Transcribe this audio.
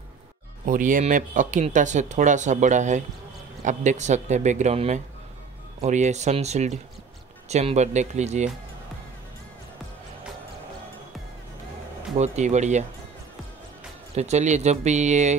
और ये मैप अकिंता से थोड़ा सा बड़ा है, आप देख सकते हैं बैकग्राउंड में। और ये सनशील्ड चैम्बर देख लीजिए, बहुत ही बढ़िया। तो चलिए, जब भी ये